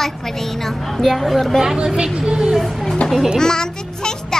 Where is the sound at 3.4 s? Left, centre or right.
Centre.